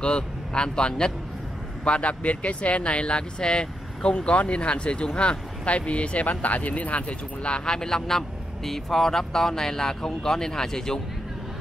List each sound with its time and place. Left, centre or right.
0.0 s speech: left